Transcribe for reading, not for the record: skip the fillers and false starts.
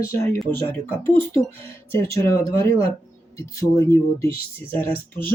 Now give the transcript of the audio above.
Пожарю капусту. Це я вчора одварила підсоленій водичці. Зараз пожарю.